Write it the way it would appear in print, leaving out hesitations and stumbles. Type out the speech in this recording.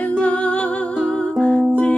Love.